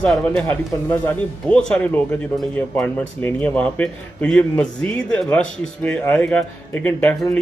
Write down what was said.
वाले खाली 15,000 नहीं, बहुत सारे लोग हैं जिन्होंने ये अपॉइंटमेंट्स लेनी है वहाँ पे, तो ये मज़ीद रश इसमें आएगा। लेकिन डेफिनेटली।